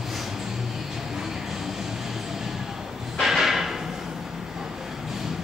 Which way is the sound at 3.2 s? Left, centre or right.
Centre.